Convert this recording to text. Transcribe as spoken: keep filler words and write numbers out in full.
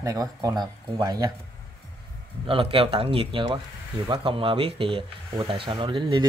Này các bác, con nào cũng vậy nha. Đó là keo tản nhiệt nha các bác. Nhiều bác không biết thì ủa tại sao nó lính li.